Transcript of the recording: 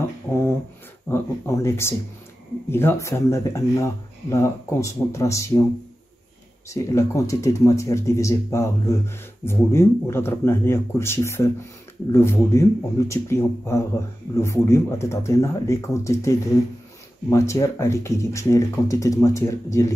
En excès. إلا فهمنا بأن la concentration, c'est la quantité de matière divisée par le volume، ولا ضربنا هنايا كلشي في le volume, en multipliant par le volume، غادي تعطينا les quantités de matière à l'équilibre. شنو هي les quantités de matière ديال؟